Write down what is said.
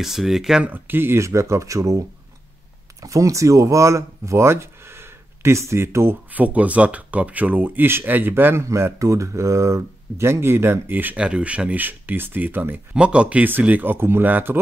Készüléken a ki- és bekapcsoló funkcióval, vagy tisztító fokozat kapcsoló is egyben, mert tud gyengéden és erősen is tisztítani. Maga a készülék akkumulátoros.